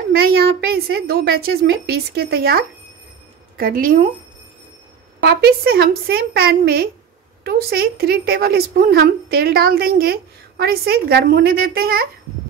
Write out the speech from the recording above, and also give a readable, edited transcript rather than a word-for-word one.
मैं यहाँ पे इसे 2 बैचेस में पीस के तैयार कर ली हूँ। वापस से हम सेम पैन में 2 से 3 टेबल स्पून हम तेल डाल देंगे और इसे गर्म होने देते हैं।